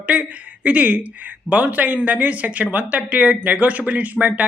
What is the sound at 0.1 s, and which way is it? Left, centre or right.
Speech, right.